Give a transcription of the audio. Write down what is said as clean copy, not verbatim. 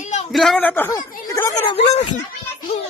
Bilangan na to. Bilangan na, bilangan.